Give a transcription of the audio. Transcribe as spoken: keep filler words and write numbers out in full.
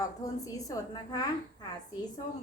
ออกโทนสีสดนะคะค่ะสีส้ม